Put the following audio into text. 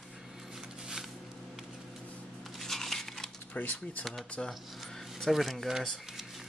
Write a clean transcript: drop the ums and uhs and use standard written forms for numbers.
It's pretty sweet. So that's everything, guys.